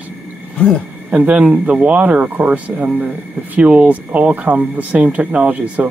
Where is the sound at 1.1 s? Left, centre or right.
Right.